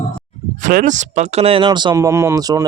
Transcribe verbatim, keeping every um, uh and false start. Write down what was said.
Friends, పక్కనే వినాయకుడి స్వామి బొమ్మ ఉంది చూడండి.